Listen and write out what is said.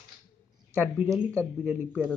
কাঠবিড়ালি কাঠবিড়ালি।